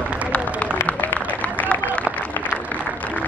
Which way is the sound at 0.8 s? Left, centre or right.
Left.